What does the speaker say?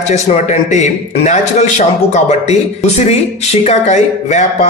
చేసినటువంటి natural shampoo కాబట్టి ఉసిరి, షికాకాయ్, వేప,